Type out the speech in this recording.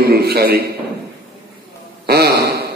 Sari. হ্যাঁ।